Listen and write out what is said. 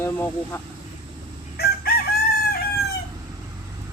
Makukuha.